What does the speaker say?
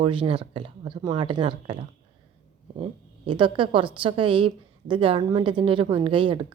കോഴീനെ അറക്കലോ അത് മാടിനെ അറക്കലോ. ഇതൊക്കെ കുറച്ചൊക്കെ ഇത് ഗവൺമെൻറ് ഇതിനൊരു മുൻകൈ എടുക്കുക.